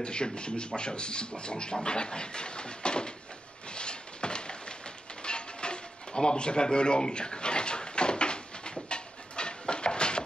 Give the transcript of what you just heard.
Teşebbüsümüz başarısızlıkla sonuçlandı. Ama bu sefer böyle olmayacak.